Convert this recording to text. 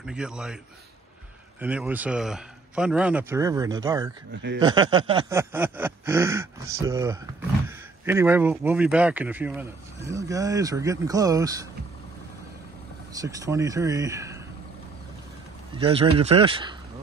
To get light, and it was a fun run up the river in the dark. Yeah. So anyway, we'll be back in a few minutes. Well, guys, we're getting close. 6:23. You guys ready to fish?